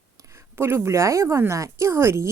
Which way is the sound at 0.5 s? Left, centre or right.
Right.